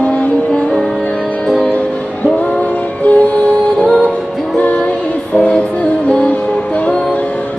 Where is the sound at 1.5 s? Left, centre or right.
Left.